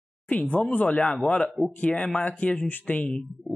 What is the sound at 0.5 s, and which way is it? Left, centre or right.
Speech, left.